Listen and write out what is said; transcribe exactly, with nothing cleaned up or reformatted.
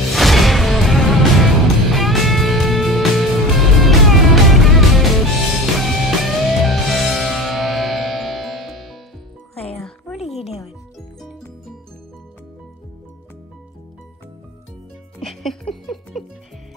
Leia, what are you doing?